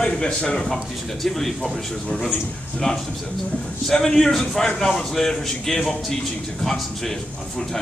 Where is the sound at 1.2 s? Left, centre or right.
Centre.